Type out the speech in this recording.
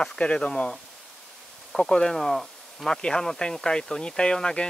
ますけれども、ここでの巻葉の展開と似たような現